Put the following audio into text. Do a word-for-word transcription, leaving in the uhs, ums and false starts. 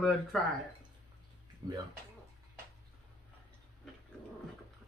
Love to try it. Yeah.